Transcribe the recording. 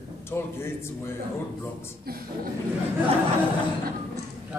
Toll gates were roadblocks.